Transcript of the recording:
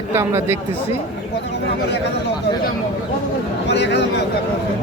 একটা আমরা দেখতেছি।